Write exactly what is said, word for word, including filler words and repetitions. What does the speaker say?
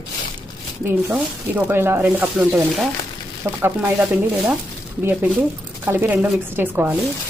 దీంట్లో ఇది ఒకవేళ రెండు కప్పులు ఉంటే కనుక ఒక కప్పు మైదా పిండి లేదా బియ్య పిండి కలిపి రెండు మిక్స్ చేసుకోవాలి.